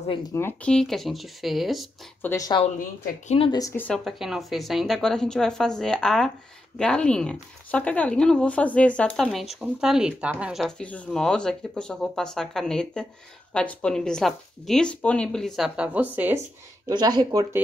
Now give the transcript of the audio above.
Ovelhinha aqui que a gente fez. Vou deixar o link aqui na descrição pra quem não fez ainda. Agora a gente vai fazer a galinha. Só que a galinha eu não vou fazer exatamente como tá ali, tá? Eu já fiz os moldes aqui, depois só vou passar a caneta pra disponibilizar pra vocês. Eu já recortei.